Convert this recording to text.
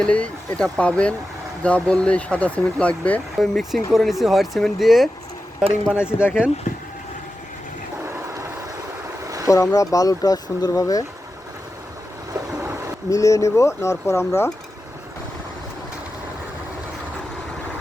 গেলেই এটা পাবেন, যা বললেই সাদা সিমেন্ট লাগবে। মিক্সিং করে নিছি হোয়াইট সিমেন্ট দিয়ে, কাটিং বানাইছি দেখেন। পর আমরা বালুটা সুন্দরভাবে মিলিয়ে নেব, নেওয়ার পর আমরা।